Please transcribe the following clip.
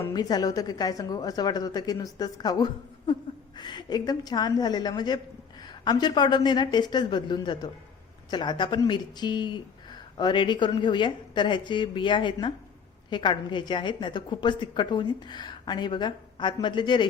Yummy झालं होतं की काय सांगू, असं वाटत होतं की नुसतंच खाऊ. एकदम छान झालेलं. म्हणजे आमचूर पावडरने ना टेस्टच बदलून जातो. चला, आता आपण मिरची रेडी करून घेऊया. तर ह्याची बिया आहेत ना, हे काढून घ्यायचे आहेत, नाही तर खूपच तिखट होऊन. आणि हे बघा, आतमधले जे